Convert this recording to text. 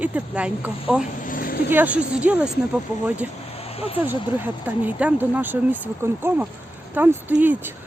І тепленько. О, тільки я щось вділась не по погоді. Ну, це вже друге питання. Йдемо до нашого міськвиконкому. Там стоїть.